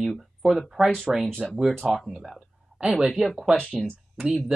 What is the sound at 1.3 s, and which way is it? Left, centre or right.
Speech, centre.